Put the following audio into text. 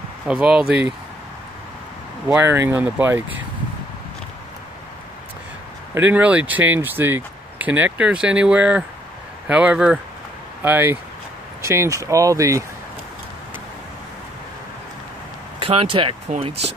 of all the wiring on the bike. I didn't really change the connectors anywhere. However, I changed all the contact points.